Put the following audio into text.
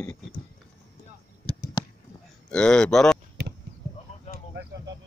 Baron.